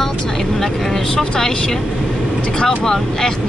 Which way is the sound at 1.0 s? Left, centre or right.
Centre.